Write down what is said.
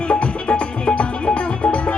নাচে রে নন্দ।